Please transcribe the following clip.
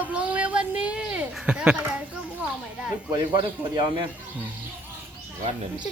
จบลงในวันนี้ แล้วไปก็งอกใหม่ได้ นึกปวดเดียวนึกปวดเดียวแม่ วันหนึ่ง